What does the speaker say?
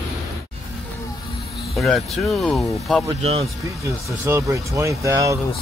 We got two Papa John's pizzas to celebrate 20,000